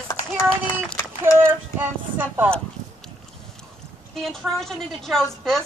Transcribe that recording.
Tyranny, pure and simple. The intrusion into Joe's business.